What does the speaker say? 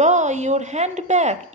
Draw your hand back.